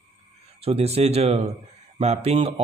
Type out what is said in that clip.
So this is a mapping.